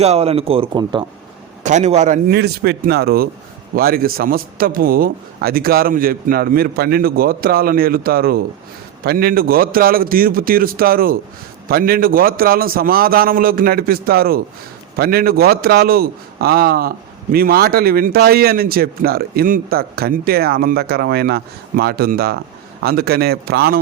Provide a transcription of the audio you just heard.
కావాలని కోరుకుంటాం. కానీ వారు అన్ని విడిచిపెట్టినారు. వారికి సమస్తపు అధికారం చెప్పినాడు. మీరు 12 గోత్రాలను ఏలుతారు, 12 గోత్రాలకు తీర్పు తీరుస్తారు, 12 గోత్రాలను సమాధానంలోకి నడిపిస్తారు, 12 గోత్రాలు మీ మాటలు వింటాయి అని చెప్పినారు. ఇంత కంటే ఆనందకరమైన మాట ఉందా? అందుకనే ప్రాణం.